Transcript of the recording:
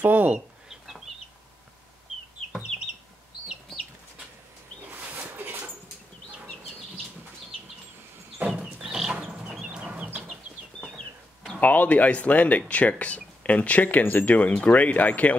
Full. All the Icelandic chicks and chickens are doing great. I can't